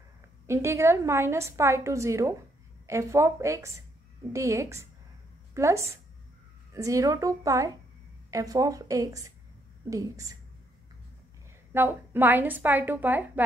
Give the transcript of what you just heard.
Integral minus pi to 0 f of x dx plus 0 to pi f of x dx. Now minus pi to pi.